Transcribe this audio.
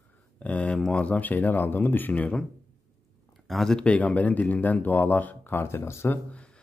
Muazzam şeyler aldığımı düşünüyorum. Hazreti Peygamber'in dilinden dualar kartelası.